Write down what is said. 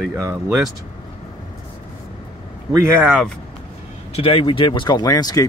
List. We have, today we did what's called landscape.